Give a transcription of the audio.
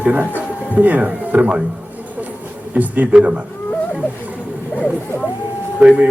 Кінець? Ні, тримай. І стій біля мене. Дай мені.